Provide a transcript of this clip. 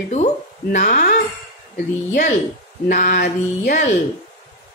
To नारियल, नारियल।